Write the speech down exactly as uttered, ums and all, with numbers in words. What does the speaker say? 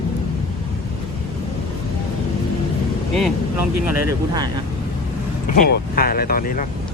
นี่ลองกินก่อนเลยเดี๋ยวกูถ่ายนะ โอ้โหถ่ายอะไรตอนนี้ล่ะ